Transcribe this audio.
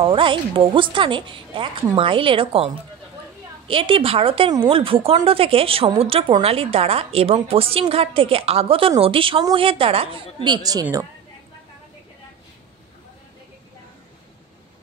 চওড়ায় বহু স্থানে 1 মাইলেরও কম। এটি ভারতের মূল ভূখণ্ড থেকে সমুদ্র প্রণালীর দ্বারা এবং পশ্চিমঘাট থেকে আগত নদীসমূহের দ্বারা বিচ্ছিন্ন।